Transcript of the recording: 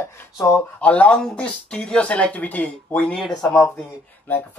So along this stereoselectivity, we need some of the like